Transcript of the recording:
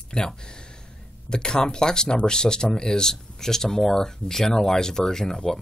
Now, the complex number system is just a more generalized version of what